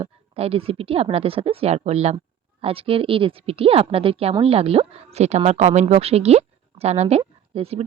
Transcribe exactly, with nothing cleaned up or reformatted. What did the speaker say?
তাই রেসিপিটি আপনাদের সাথে শেয়ার করলাম। আজকের এই রেসিপিটি আপনাদের কেমন লাগলো সেটা আমার কমেন্ট বক্সে গিয়ে জানাবেন। রেসিপিটি।